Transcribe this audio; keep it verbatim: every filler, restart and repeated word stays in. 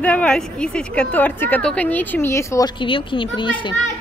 Давай, кисочка, тортика. Только нечем есть, ложки, вилки не принесли.